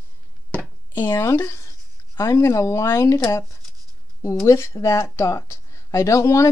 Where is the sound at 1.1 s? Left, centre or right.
Left.